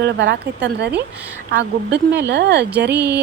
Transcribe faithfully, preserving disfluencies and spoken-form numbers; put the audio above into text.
ಬರಾಕೈತಂದ್ರೆ ರೀ, ಆ ಗುಡ್ಡದ ಮೇಲೆ ಜರಿ.